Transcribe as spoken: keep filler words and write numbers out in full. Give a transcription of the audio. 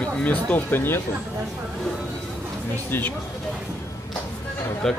Местов-то нету. Местечко. Вот так.